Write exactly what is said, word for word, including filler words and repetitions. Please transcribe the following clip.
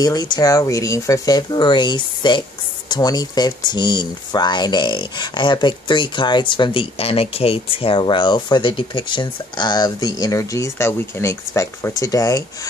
Daily Tarot reading for February sixth, twenty fifteen, Friday. I have picked three cards from the Anna K Tarot for the depictions of the energies that we can expect for today.